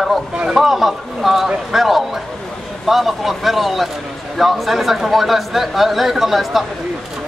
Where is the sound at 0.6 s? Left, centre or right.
Centre.